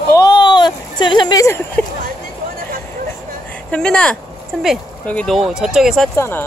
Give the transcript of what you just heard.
오, 찬빈, 찬빈. 찬빈아, 찬빈. 저기 너 저쪽에 쌌잖아.